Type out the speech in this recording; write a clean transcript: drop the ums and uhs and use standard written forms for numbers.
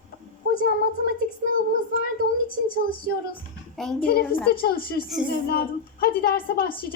Hocam, matematik sınavımız vardı, onun için çalışıyoruz. Ben gidiyorum Teneffüste çalışırsınız evladım. Hadi derse başlayacağız.